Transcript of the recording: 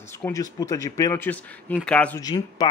Com disputa de pênaltis em caso de empate.